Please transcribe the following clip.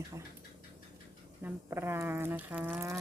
ค่ะ น้ำปลานะคะ